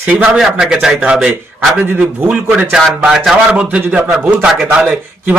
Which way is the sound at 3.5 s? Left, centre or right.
Right.